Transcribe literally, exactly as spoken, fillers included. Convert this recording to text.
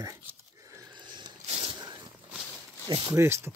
È questo.